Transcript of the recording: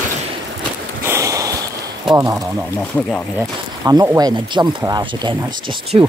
Oh, no, no, no, no. We get on here. I'm not wearing a jumper out again. It's just too